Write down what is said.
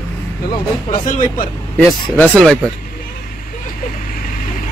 Russell viper. Yes, Russell viper.